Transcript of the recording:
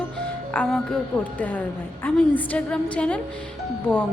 আমাকেও করতে হবে ভাই। আমার ইনস্টাগ্রাম চ্যানেল বং।